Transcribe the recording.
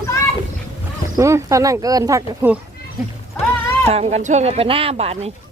ตอนนั้นก็เอิ้นทักผู้ ถามกันช่วงกันไปหน้าบาทนี่